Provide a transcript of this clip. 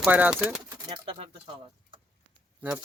পায়রা আছে। ন্যাপটা ফ্যাপটা সব আছে।